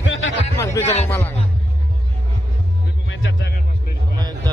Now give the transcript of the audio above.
Mas Bri Cabang Malang. Pemain cadangan Mas Bri. Pemain.